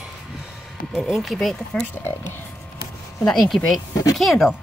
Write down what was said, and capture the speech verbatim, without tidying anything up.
And incubate the first egg. Well, not incubate, candle.